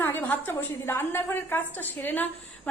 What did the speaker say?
আগে ভাতটা বসিয়ে দিই, রান্নাঘরের কাজটা সেরে না।